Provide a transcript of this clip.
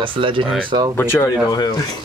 That's the legend himself. But you already know him.